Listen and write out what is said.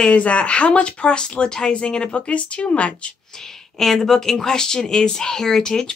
Is how much proselytizing in a book is too much. And the book in question is Heritage.